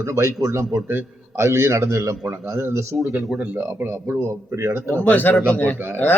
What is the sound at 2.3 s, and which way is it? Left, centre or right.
Speech, right.